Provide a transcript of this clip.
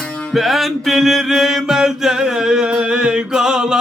Ben bilirim elde kalan.